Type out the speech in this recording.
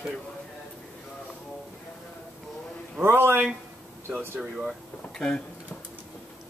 Okay. Rolling. Jelly, stay where you are. Okay.